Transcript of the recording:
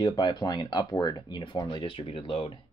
Do it by applying an upward uniformly distributed load.